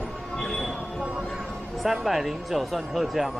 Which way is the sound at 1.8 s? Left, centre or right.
Centre.